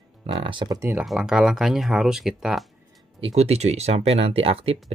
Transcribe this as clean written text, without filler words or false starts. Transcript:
Nah, seperti inilah langkah-langkahnya harus kita ikuti cuy sampai nanti aktif.